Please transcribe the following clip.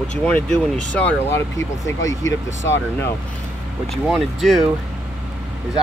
What you want to do when you solder, a lot of people think, oh, you heat up the solder. No. What you want to do is